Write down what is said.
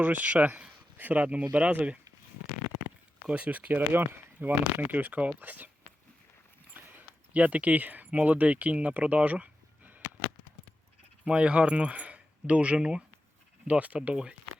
Ще в Середньому Березові, Косівський район, Івано-Франківська область. Є такий молодий кінь на продажу. Має гарну довжину, доста довгий.